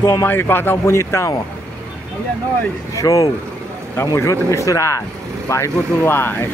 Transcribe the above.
Como aí, cordão bonitão, ó. Aí é nóis. Show. Tamo junto e misturado. Barrigudo do Luar. É.